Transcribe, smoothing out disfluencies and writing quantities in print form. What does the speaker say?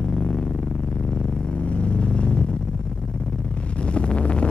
(no speech)